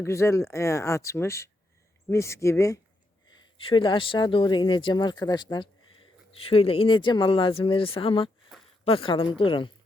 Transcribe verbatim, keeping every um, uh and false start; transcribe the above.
Güzel e, açmış. Mis gibi. Şöyle aşağı doğru ineceğim arkadaşlar. Şöyle ineceğim Allah izin verirse ama bakalım, durun.